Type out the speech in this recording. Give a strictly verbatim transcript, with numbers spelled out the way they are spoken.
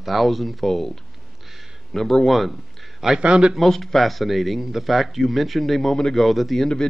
Thousandfold. Number one, I found it most fascinating the fact you mentioned a moment ago that the individual